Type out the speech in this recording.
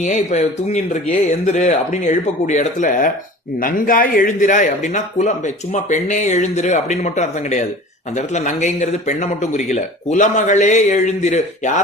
ஏன் இப்ப தூங்கின்னு இருக்கியே, எந்திரு அப்படின்னு எழுப்பக்கூடிய இடத்துல நங்காய் எழுந்திராய் அப்படின்னா குலம், சும்மா பெண்ணே எழுந்திரு அப்படின்னு மட்டும் அர்த்தம் கிடையாது. அந்த இடத்துல நங்கைங்கிறது பெண்ணை மட்டும் குறிக்கல, குலமகளே எழுந்திரு. யார்?